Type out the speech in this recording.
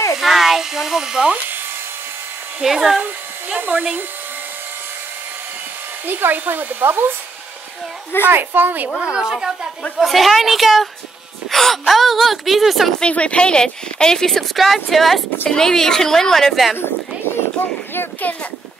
Hi. You want to hold the bone? Here's a... Good morning. Nico, are you playing with the bubbles? Yeah. All right, follow me. We're going to go check out that big bubble. Say hi, Nico. Oh, look, these are some things we painted. And if you subscribe to us, then maybe you can win one of them. Maybe. Well, you can.